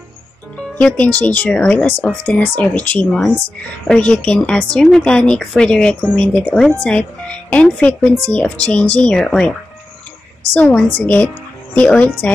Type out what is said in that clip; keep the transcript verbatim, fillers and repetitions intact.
You can change your oil as often as every three months, or you can ask your mechanic for the recommended oil type and frequency of changing your oil. So once again, the oil type.